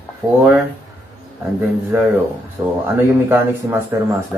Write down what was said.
4, and then 0. So, ano yung mechanics ni Master Mask?